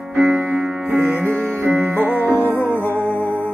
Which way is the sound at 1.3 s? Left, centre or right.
Right.